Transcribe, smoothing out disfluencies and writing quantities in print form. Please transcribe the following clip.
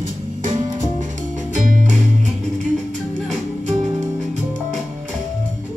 Ain't good to know.